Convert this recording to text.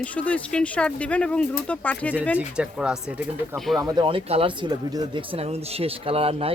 শুধু স্ক্রিনশট দিবেন এবং দ্রুত পাঠিয়ে দিবেন। জিগজ্যাগ করা আছে, এটা কিন্তু কাপড় আমাদের অনেক কালার ছিল, ভিডিওতে দেখছেন, এখন কিন্তু শেষ কালার আর নাই।